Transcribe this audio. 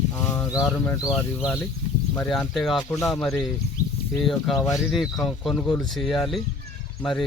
Government వారు ఇవ్వాలి. మరి అంతేకాకుండా మరి ఈ యొక్క వరిని కొనుగోలు చేయాలి. మరి.